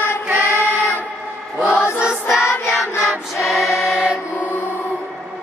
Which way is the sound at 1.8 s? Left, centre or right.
Centre.